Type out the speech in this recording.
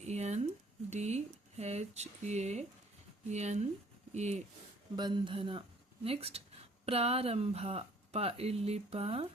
N D H A N A, ಬಂಧನ. Next ಪ್ರಾರಂಭ, ಪ ಇಲ್ಲಿ ಪ.